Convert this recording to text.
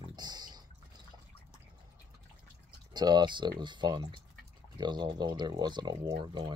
To us, it was fun because although there wasn't a war going